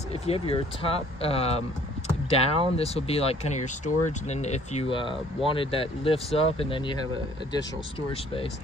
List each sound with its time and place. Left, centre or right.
0.1 s speech: left